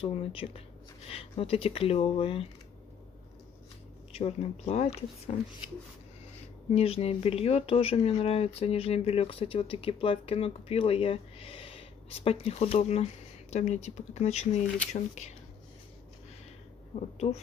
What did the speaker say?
Рисуночек. Вот эти клевые. Черным платьицем. Нижнее белье тоже мне нравится. Нижнее белье, кстати, вот такие плавки, но купила я. Спать в них удобно. Там мне типа как ночные девчонки. Вот.